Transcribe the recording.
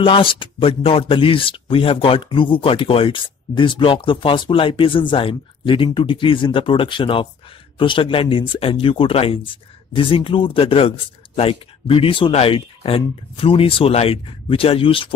Last but not the least, we have got glucocorticoids. These block the phospholipase enzyme, leading to decrease in the production of prostaglandins and leukotrienes. These include the drugs like budesonide and flunisolide, which are used